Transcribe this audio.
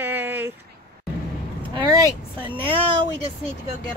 All right, so now we just need to go get